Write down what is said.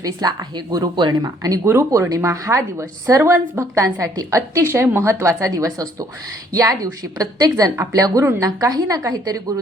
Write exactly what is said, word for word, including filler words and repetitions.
वीसला आहे गुरुपौर्णिमा आणि गुरुपौर्णिमा हा दिवस सर्वच भक्तांसाठी अतिशय महत्त्वाचा दिवस असतो. या दिवशी प्रत्येकजण आपल्या गुरूंना काही ना काहीतरी गुरु.